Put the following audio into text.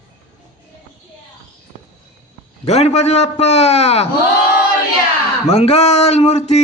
Ganpati Bappa, Mangal Murti.